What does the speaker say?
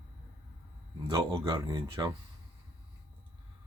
Do ogarnięcia.